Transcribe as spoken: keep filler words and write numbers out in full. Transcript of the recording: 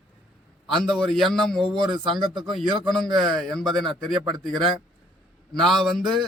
அந்த ஒரு எண்ணம் ஒவ்வொரு சங்கத்துக்கும் இருக்கணுங்க என்பதை நான் தெரியப்படுத்திக்கிறேன். நான் வந்து.